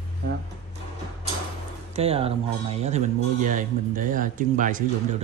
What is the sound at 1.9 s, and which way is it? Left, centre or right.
Speech, centre.